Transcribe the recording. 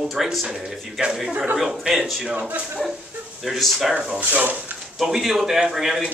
Drinks in it. If you're in a real pinch, you know, they're just styrofoam. So, but we deal with that, bring everything.